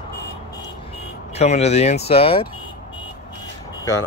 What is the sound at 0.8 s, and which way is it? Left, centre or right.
Speech, centre.